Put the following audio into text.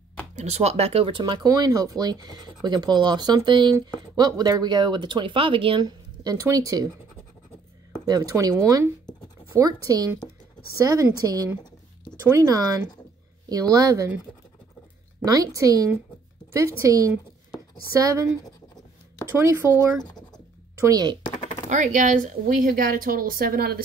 I'm going to swap back over to my coin. Hopefully we can pull off something. Well, there we go with the 25 again and 22. We have a 21, 14, 17, 29, 11, 19, 15, 7, 24, 28. All right, guys, we have got a total of 7 out of the